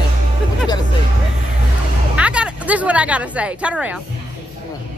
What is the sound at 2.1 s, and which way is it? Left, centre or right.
Speech, centre.